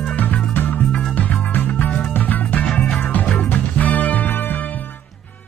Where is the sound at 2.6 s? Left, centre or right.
Left.